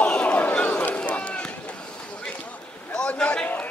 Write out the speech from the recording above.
Oh, no.